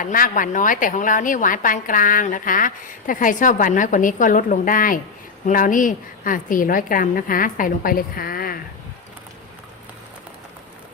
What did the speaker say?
านมากหวานน้อยแต่ของเรานี่หวานปานกลางนะคะ ถ้าใครชอบหวานน้อยกว่านี้ก็ลดลงได้ ของเรานี่400 กรัมนะคะ ใส่ลงไปเลยค่ะ